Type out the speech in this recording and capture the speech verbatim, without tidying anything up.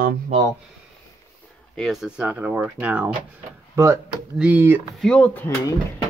Um, well, I guess it's not gonna work now. But the fuel tank.